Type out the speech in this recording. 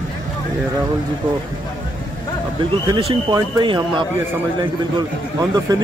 ये राहुल जी को अब बिल्कुल फिनिशिंग पॉइंट पे ही हम, आप ये समझ लें कि बिल्कुल on the finish.